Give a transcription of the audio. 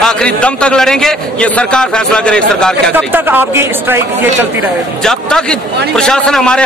आखिरी दम तक लड़ेंगे। ये सरकार फैसला करे, सरकार क्या करेगी। कब तक आपकी स्ट्राइक ये चलती रहेगी? जब तक प्रशासन हमारे